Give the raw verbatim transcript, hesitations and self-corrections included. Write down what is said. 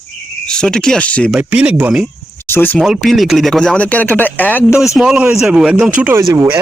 So এটা কি আসছে ভাই? পি লিখবো আমি। So small P লিখলে দেখবো যে আমাদের ক্যারেক্টারটা একদম স্মল হয়ে যাবো, একদম ছোট হয়ে যাবো।